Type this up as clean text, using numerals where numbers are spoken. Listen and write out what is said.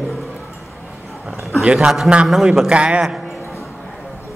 យើងថាថ្នាំហ្នឹងវាប្រកែ។